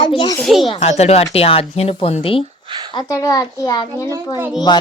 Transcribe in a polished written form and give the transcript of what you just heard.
అతడు అట్టి ఆజ్ఞను పొంది అతడు అట్టి ఆజ్ఞను పొంది.